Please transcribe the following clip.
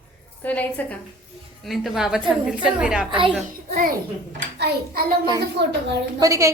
तुला यायचं का? नाही तर बाबा थांबतील. चल वीरा, आपण जाऊ. आई, आई, आलं माझा फोटो काढून. परी काय?